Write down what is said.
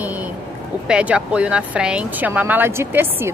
O pé de apoio na frente, é uma mala de tecido.